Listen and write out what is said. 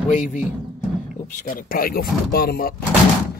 Wavy. Oops, got to probably go from the bottom up.